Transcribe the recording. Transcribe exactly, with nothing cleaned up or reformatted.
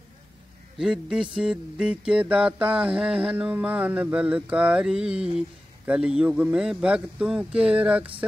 रिद्धि सिद्धि के दाता है हनुमान बलकारी, कलयुग में भक्तों के रक्षक।